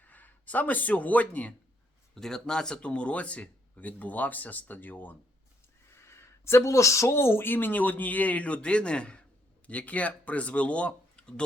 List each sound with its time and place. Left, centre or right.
0.0 s a man's voice: left
2.1 s speech: centre; by 5.1 s left
6.0 s speech: left; by 11.4 s centre